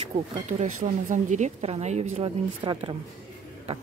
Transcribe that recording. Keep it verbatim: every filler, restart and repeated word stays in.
Которая шла на замдиректора, она ее взяла администратором. Так.